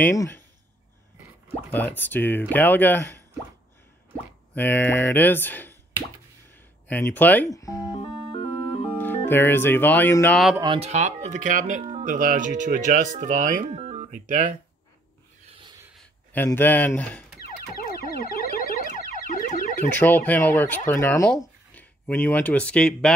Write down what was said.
Let's do Galaga. There it is. And you play. There is a volume knob on top of the cabinet that allows you to adjust the volume right there. And then control panel works per normal. When you want to escape back,